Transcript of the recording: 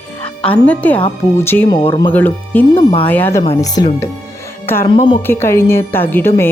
അന്നത്തെ ആ പൂജയും ഓർമ്മകളും ഇന്നും മായാതെ മനസ്സിലുണ്ട്. കർമ്മമൊക്കെ കഴിഞ്ഞ് തകിടും.